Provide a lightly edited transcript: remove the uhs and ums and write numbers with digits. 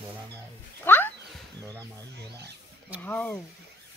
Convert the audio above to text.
का? डोला मारू डोला। हाँ।